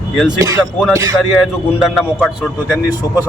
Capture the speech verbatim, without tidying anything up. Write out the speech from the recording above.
L C बीचा कोण अधिकारी आहे जो गुंडांना मोकाट सोडतो? त्यांनी सोपं.